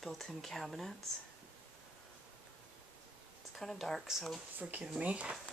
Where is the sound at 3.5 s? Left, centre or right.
Centre.